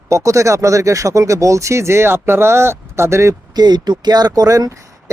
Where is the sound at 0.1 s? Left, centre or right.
Right.